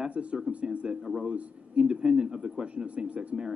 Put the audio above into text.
That's a circumstance that arose independent of the question of same-sex marriage.